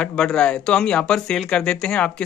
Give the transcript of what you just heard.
बढ़ रहा है। तो हम यहाँ पर सेल कर देते हैं आपके।